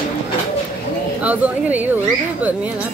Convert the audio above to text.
I was only gonna eat a little bit, but man, that